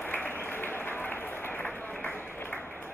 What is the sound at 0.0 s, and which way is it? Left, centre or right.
Applause, left.